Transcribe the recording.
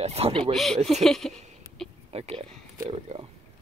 I thought it would, but okay, there we go.